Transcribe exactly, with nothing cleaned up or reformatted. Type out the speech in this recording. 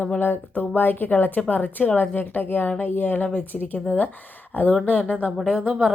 നമ്മൾ തൂമ്പായ്ക്ക് കിളച്ച് പറിച്ച് കളഞ്ഞിട്ടൊക്കെയാണ് ഈ ഏലം വെച്ചിരിക്കുന്നത്. അതുകൊണ്ട് തന്നെ നമ്മുടെ ഒന്നും.